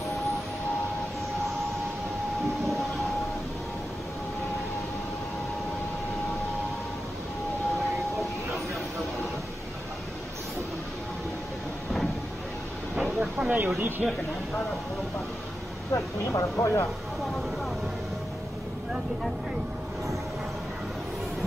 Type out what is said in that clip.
这上面有泥皮很难擦的，我把再重新把它抛一下。我要给他看一下。